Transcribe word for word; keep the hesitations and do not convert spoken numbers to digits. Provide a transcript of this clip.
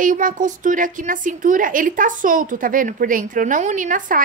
uma costura aqui na cintura, ele tá solto, tá vendo por dentro? Eu não uni na saia.